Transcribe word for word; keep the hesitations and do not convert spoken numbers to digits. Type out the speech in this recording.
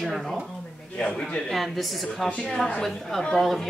Journal. Yeah, we did it. And this is a coffee cup with a ball of